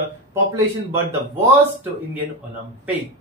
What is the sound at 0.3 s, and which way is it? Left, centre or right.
Speech, centre.